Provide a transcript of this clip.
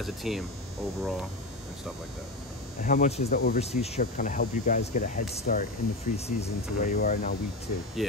As a team overall and stuff like that. And how much does the overseas trip kind of help you guys get a head start in the preseason to where you are now, week 2? Yeah.